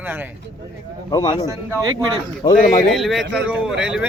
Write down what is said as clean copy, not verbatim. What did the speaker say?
आहे. हो, मागं. एक मिनिट. हो, जरा मागे. रेल्वेचा जो रेल्वे.